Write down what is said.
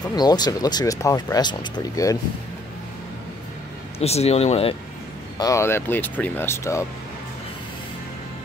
From the looks of it, looks like this polished brass one's pretty good. This is the only one I... Oh, that blade's pretty messed up.